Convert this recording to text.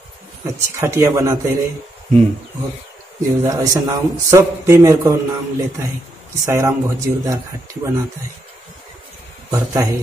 अच्छी खाटिया बनाते रहे। बहुत जोरदार ऐसा नाम सब पे मेरे को नाम लेता है कि साईराम बहुत जोरदार खाटी बनाता है, भरता है।